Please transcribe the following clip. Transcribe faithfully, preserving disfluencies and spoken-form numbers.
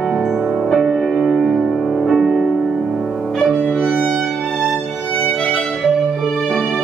(no speech)